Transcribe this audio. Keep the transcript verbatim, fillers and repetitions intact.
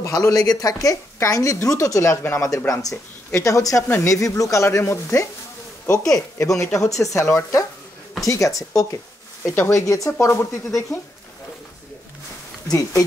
ভালো লেগে থাকে কাইন্ডলি দ্রুত চলে আসবেন আমাদের ব্রাঞ্চে। এটা হচ্ছে আপনার নেভি ব্লু কালারের মধ্যে, ওকে, এবং এটা হচ্ছে সালোয়ারটা, ঠিক আছে, ওকে, এটা হয়ে গিয়েছে। পরবর্তীতে দেখি, জি, এই।